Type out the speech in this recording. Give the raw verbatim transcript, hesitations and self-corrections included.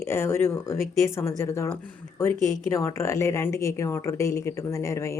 ഒരു വ്യക്തിയെ സംബന്ധിച്ചിടത്തോളം ഒരു കേക്കിന് ഓർഡർ അല്ലെങ്കിൽ രണ്ട് കേക്കിന് ഓർഡർ ഡെയിലി കിട്ടുമ്പോൾ തന്നെ ഒരു ഭയങ്കര.